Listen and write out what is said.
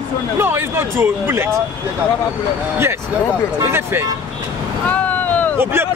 No, it's not true. Bullet. Yes. Is it fair? Obi.